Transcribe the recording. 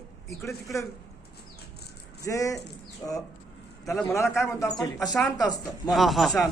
इकडे तिकडे जे त्याला मनाला काय म्हणतो आपण, अशांत असतं मन, अशांत.